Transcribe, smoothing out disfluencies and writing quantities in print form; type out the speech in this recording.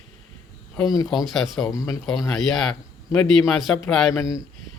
เพราะมันของสะสมมันของหายาก เมื่อ demand supply มัน